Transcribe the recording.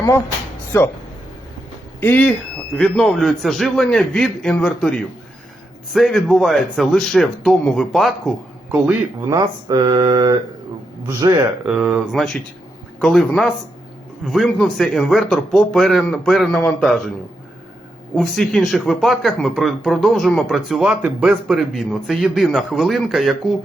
Все. І відновлюється живлення від інверторів. Це відбувається лише в тому випадку, коли в нас вже, значить, коли в нас вимкнувся інвертор по перенавантаженню. У всіх інших випадках ми продовжуємо працювати безперебійно. Це єдина хвилинка, яку